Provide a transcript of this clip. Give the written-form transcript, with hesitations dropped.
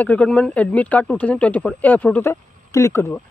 Recruitment admit card 2024, এই অপশ্যনটোতে click কৰিব।